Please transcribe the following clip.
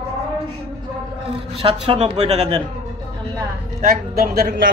790 টাকা দেন। একদম যেটুকু না।